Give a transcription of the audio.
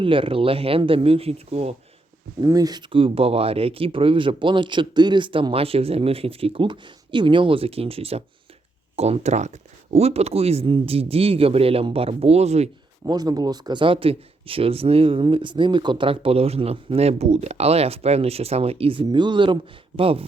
Мюллер – легенда Мюнхенської Баварії, який провів вже понад 400 матчів за мюнхенський клуб, і в нього закінчиться контракт. У випадку із Діді, Габріелем Барбозою можна було сказати, що з ними контракт подовжено не буде. Але я впевнений, що саме із Мюллером.